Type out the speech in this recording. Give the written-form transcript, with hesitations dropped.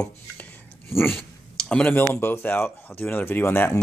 I'm going to mill them both out. I'll do another video on that.